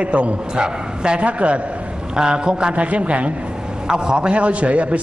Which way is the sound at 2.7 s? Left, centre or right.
Right.